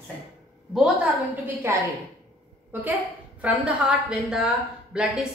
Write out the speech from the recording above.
Both are going to be carried. Okay, from the heart when the blood is